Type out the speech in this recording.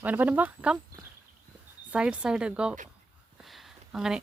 Ponnappa come side side go. അങ്ങനെ.